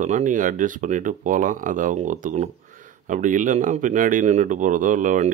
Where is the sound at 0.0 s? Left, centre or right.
Right.